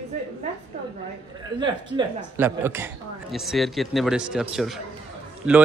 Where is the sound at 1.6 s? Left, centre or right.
Centre.